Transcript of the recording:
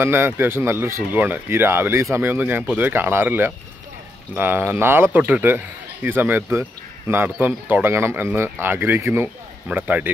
തന്നെ അത്യാവശ്യം നല്ലൊരു സുഖമാണ്. ഈ രാവിലെ ഈ സമയമൊന്നും ഞാൻ പൊതുവെ കാണാറില്ല. നാളെ തൊട്ടിട്ട് ഈ സമയത്ത് നടത്തം തുടങ്ങണം എന്ന് ആഗ്രഹിക്കുന്നു. നമ്മുടെ തടി.